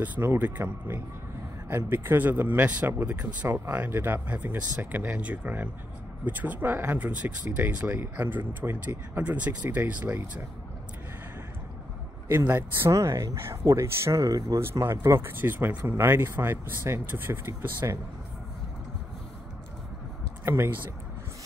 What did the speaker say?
It's an older company. And because of the mess up with the consult, I ended up having a second angiogram, which was about 160 days late, 120, 160 days later. In that time, what it showed was my blockages went from 95% to 50%. Amazing.